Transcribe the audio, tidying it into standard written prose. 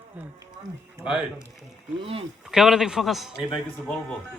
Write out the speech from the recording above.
ভাই। ক্যামেরা দিকে ফোকাস। এই ভাই কিছু বলবো?